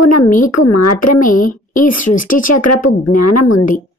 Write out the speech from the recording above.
మీకు మాత్రమే ఈ సృష్టి చక్రపు జ్ఞానం ఉంది.